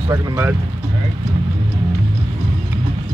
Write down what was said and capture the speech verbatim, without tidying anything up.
Stuck in the mud. Right.